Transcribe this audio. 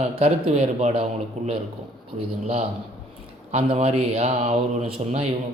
கருத்து வேறுபாடு அவங்களுக்குள்ளே இருக்கும். புரியுதுங்களா? அந்த மாதிரி அவர் ஒன்று சொன்னால் இவங்க.